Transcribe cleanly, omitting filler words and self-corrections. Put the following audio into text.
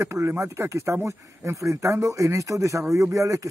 Problemáticas que estamos enfrentando en estos desarrollos viales que